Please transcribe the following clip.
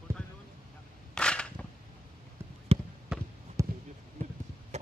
Vorteil für uns. So, jetzt mit.